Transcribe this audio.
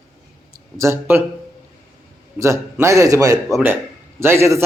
जा पळ जा. नाही जायचं बाहेर बाबड्या, जायचं तर.